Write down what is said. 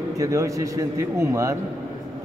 Kiedy Ojciec Święty umarł,